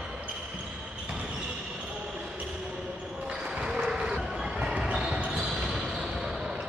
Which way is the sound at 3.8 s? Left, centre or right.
Centre.